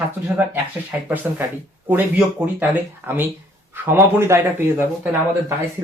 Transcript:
47,160% কাটি করে বিয়োগ করি, তাহলে আমি সমাপনী দায়টা পেয়ে যাবো। তাহলে আমাদের দায় ছিল।